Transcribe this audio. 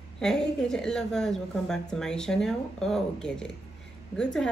Hey gadget lovers, welcome back to my channel, Oh Gadget. Good to have